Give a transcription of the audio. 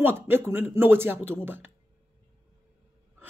Want make we know wetin happen to Mohbad.